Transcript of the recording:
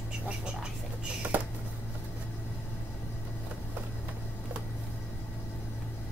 That's what I think.